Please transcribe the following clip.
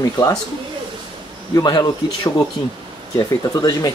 Clássico e uma Hello Kitty Chogokin, que é feita toda de metal.